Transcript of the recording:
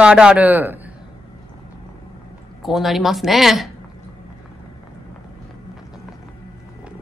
あるある。こうなりますね。